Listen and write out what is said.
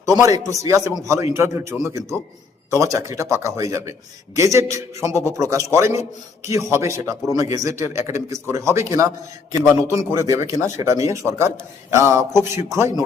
তোমার একটু সিরিয়াস এবং ভালো ইন্টারভিউর জন্য কিন্তু তোমার চাকরিটা পাকা হয়ে যাবে। গেজেট সম্ভব প্রকাশ করেনি, কি হবে সেটা পুরোনো গেজেটের একাডেমিক স্কোরে হবে কিনা কিংবা নতুন করে দেবে কিনা সেটা নিয়ে সরকার খুব শীঘ্রই।